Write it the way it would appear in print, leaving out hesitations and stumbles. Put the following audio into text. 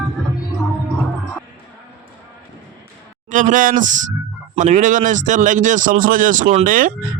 Okay friends, మన video కానీ నచ్చితే లైక్ చేసి సబ్స్క్రైబ్ చేసుకోండి.